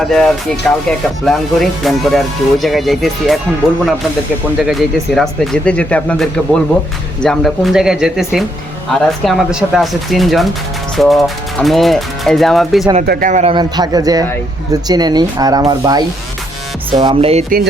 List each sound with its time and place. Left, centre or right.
0.0 s speech: centre
4.6 s speech: centre
13.0 s speech: right